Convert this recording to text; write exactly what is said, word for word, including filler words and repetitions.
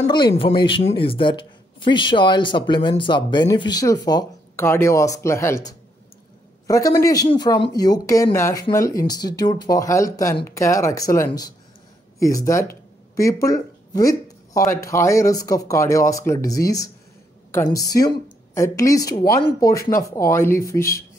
General information is that fish oil supplements are beneficial for cardiovascular health. Recommendation from U K National Institute for Health and Care Excellence is that people with or at high risk of cardiovascular disease consume at least one portion of oily fish.